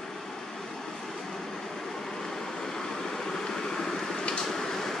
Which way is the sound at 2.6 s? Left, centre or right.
Centre.